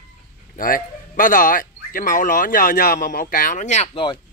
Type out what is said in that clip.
Đấy, bao giờ ấy, cái máu nó nhờ nhờ mà máu cá nó nhạt rồi.